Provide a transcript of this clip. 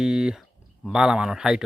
ভালা মানর হাইট।